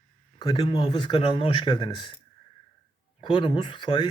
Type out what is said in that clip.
Kadim Muhafız kanalına hoş geldiniz. Konumuz faiz.